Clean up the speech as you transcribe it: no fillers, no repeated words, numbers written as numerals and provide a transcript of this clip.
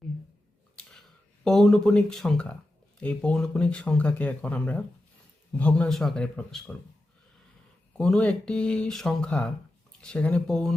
পৌনঃপুনিক সংখ্যা, এই পৌনঃপুনিক সংখ্যাকে এখন আমরা ভগ্নাংশ আকারে প্রকাশ করব। কোনো একটি সংখ্যা, সেখানে